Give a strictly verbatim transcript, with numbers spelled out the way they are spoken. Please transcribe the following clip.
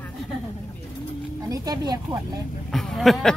อันนี้เจ๊เบียร์ขวดเล็ก